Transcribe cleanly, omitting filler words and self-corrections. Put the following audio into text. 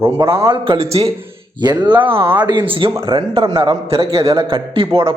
ரொம்ப நாள் கழித்து எல்லா ஆடியன்ஸையும் 2.5 மணி நேரம் திரைக்கதையால் கட்டி போட.